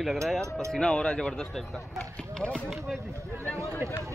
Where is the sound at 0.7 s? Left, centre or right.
Centre.